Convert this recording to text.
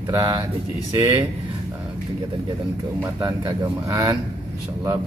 Mitra di JIC, kegiatan-kegiatan keumatan, keagamaan, insya Allah.